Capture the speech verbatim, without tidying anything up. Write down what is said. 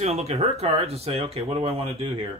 Gonna look at her cards and say, okay, what do I want to do here?